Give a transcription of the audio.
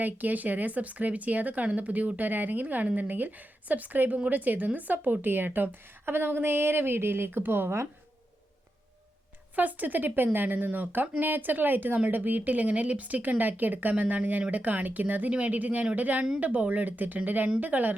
Like ചെയ്യുക, share ചെയ്യുക, subscribe ചെയ്യാതെ കാണുന്ന പുതിയ കൂട്ടുകാരെങ്കിലും കാണുന്നുണ്ടെങ്കിൽ സബ്സ്ക്രൈബും കൂടെ ചെയ്തൊന്ന് സപ്പോർട്ട് ചെയ്യുക കേട്ടോ. അപ്പോൾ നമുക്ക് നേരെ വീഡിയോയിലേക്ക് പോവാം. ഫസ്റ്റത്തെ ടിപ്പ് എന്താണെന്ന് നോക്കാം. നാച്ചുറലായിട്ട് നമ്മളുടെ വീട്ടിലിങ്ങനെ ലിപ്സ്റ്റിക് ഉണ്ടാക്കിയെടുക്കാമെന്നാണ് ഞാനിവിടെ കാണിക്കുന്നത്. അതിന് വേണ്ടിയിട്ട് ഞാനിവിടെ രണ്ട് ബൗൾ എടുത്തിട്ടുണ്ട്. രണ്ട് കളർ.